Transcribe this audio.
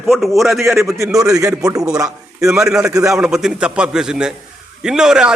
போட்டு ஒரு அதிகாரியை பற்றி இன்னொரு அதிகாரி போட்டு கொடுக்குறான், இது மாதிரி நடக்குது, அவனை பற்றி நீ தப்பாக பேசுன்னு. இன்னொரு